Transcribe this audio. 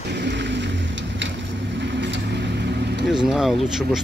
Не знаю, лучше бы.